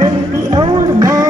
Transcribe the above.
The old man.